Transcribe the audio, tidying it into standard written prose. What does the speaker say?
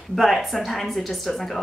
But sometimes it just doesn't go